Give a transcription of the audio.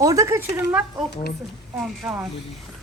Orada kaç ürün var? Oh, 10 tamam.